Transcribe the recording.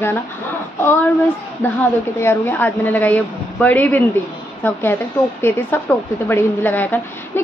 लगाना। और बस नहा धो के तैयार हो गया। आज मैंने लगाई है बड़ी बिंदी। सब कहते टोकते थे, सब टोकते थे बड़ी बिंदी लगाया कर।